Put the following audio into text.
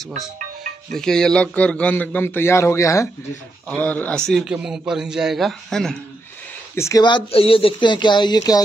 बस देखिए ये लग कर गन एकदम तैयार हो गया है और आसिफ के मुंह पर ही जाएगा, है ना। इसके बाद ये देखते हैं क्या है, ये क्या है।